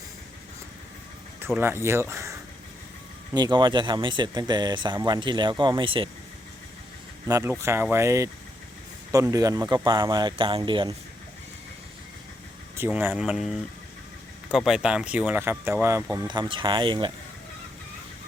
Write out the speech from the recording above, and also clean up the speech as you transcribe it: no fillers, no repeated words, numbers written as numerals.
ธุระเยอะ นี่ก็ว่าจะทำให้เสร็จตั้งแต่ 3 วันที่แล้วก็ไม่เสร็จ นัดลูกค้าไว้ต้นเดือนมันก็ปามากลางเดือน คิวงานมันก็ไปตามคิวแหละครับ แต่ว่าผมทำช้าเองแหละ